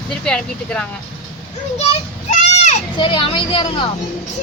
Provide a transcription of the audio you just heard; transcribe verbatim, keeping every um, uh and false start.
திருப்பி அனுப்பிட்டு இருக்கிறாங்க. சரி, அமைதியா இருங்க.